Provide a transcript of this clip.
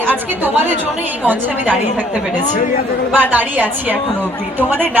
আজকে তোমাদের জন্য এই মঞ্চে আমি দাঁড়িয়ে থাকতে পেরেছি বা দাঁড়িয়ে আছি এখনো অবধি। তোমাদের।